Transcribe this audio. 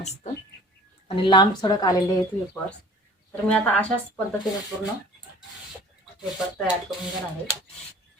मस्त आणि लांब सडक आलेले आहेत वेपर्स. तर मी आता अशाच पद्धतीने पूर्ण वेफर तयार करून घेणार आहे.